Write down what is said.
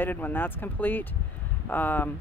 When that's complete.